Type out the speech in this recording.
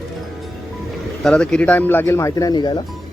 तर आता किती टाईम लागेल माहिती नाही निघायला.